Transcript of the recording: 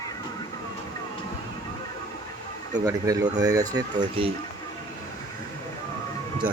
তো গাড়ি প্রায় লোড হয়ে গেছে। তো এটি।